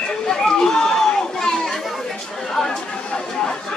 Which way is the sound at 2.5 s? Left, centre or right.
Centre.